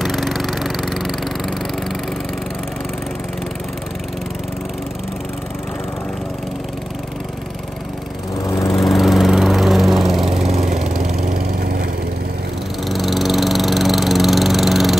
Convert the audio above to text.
(no speech)